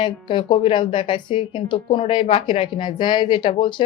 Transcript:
কবিরাজ দেখাইছি, কিন্তু কোনোটাই বাকি রাখি নাই। যাই যেটা বলছে।